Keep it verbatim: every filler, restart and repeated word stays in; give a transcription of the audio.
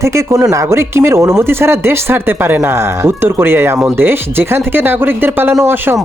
থেকে কোনো নাগরিক কিমের অনুমতি ছাড়া দেশ ছাড়তে পারে না। উত্তর কোরিয়া এমন দেশ যেখান থেকে নাগরিকদের পালানো অসম্ভব।